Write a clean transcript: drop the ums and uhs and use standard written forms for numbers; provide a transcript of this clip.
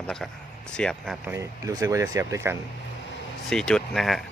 แล้วก็เสียบนะครับ ตรงนี้รู้สึกว่าจะเสียบด้วยกัน 4 จุดนะฮะ